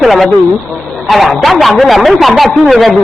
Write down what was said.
လားမသိဘူး။အဲ့ဒါဓာတ်ကခုနမိစ္ဆာဓာတ်ရှိနေတဲ့လူ။